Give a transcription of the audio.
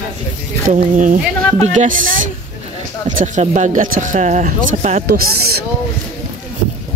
Itong bigas at saka bag at saka sapatos.